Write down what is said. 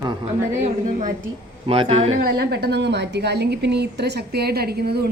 അന്നേരം അവിടുന്ന് മാറ്റി, സാധനങ്ങളെല്ലാം പെട്ടെന്ന് അങ്ങ് മാറ്റി. അല്ലെങ്കിൽ പിന്നെ ഇത്ര ശക്തിയായിട്ട് അടിക്കുന്നത്.